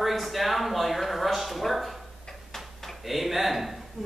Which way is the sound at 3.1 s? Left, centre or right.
Centre.